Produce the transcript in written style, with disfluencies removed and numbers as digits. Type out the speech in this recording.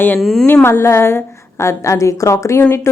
అవన్నీ మళ్ళా అది క్రాకరీ యూనిట్.